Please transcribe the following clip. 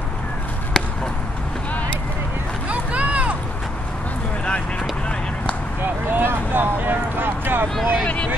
Go, go! Good night, Henry. Good night, Henry. Good job, boys. Good job, boys.